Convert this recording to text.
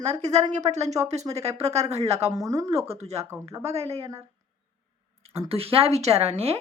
की जरांगे पाटलांच्या ऑफिसमध्ये काय प्रकार घडला का, म्हणून लोक तुझ्या अकाउंटला बघायला येणार. आणि तू ह्या विचाराने.